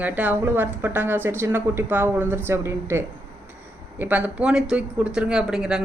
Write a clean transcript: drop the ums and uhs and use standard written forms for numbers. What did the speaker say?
அவங்களும் வருத்தப்பட்டாங்க, சரி சின்ன குட்டி பாவம் விழுந்துருச்சு அப்படின்ட்டு. இப்போ அந்த பூனை தூக்கி கொடுத்துருங்க அப்படிங்கிறாங்க.